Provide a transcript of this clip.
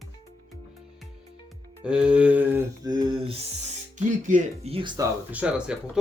Скільки їх ставити? Ще раз я повторю.